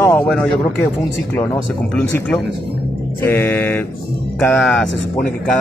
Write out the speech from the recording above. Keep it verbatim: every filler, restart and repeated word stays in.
No, bueno, yo creo que fue un ciclo, ¿no? Se cumplió un ciclo. Eh, cada, se supone que cada